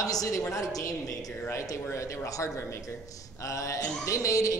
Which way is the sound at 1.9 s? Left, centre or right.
Left.